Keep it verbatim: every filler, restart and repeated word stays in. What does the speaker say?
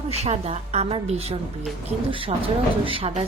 সাদা আমার ভীষণ প্রিয়, কিন্তু সচরাচর সাদা।